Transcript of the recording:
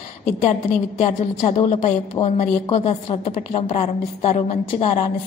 విద్యార్థిని విద్యార్థులు చదువులపై మరి ఎక్కువగా శ్రద్ధ పెట్టడం ప్రారంభిస్తారు. మంచిగా రాణిస్తారు.